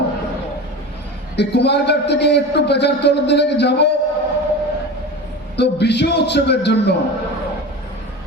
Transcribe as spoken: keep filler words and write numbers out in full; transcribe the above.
এই কুমারঘাট থেকে একটু পেচারথলের দিকে যাব তো বিশু উৎসবের জন্য।